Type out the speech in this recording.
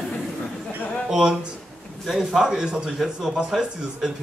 Und die eigentliche Frage ist natürlich jetzt so, was heißt dieses NP?